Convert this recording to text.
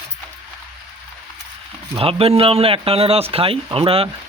ভাববেন না আমরা একটা আনারস খাই, আমরা।